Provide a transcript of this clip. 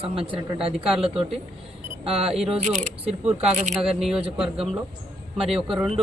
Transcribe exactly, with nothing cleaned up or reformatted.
సంబంధించినటువంటి అధికారులతోటి ఆ, ఈరోజు సిర్పూర్ కాగజ్ నగర్ నియోజకవర్గంలో మరి ఒక రెండు.